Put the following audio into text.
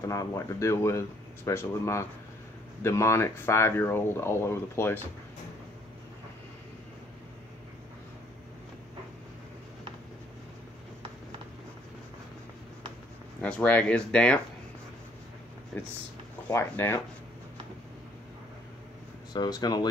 I'd like to deal with, especially with my demonic 5-year-old all over the place. This rag is damp. It's quite damp. So it's going to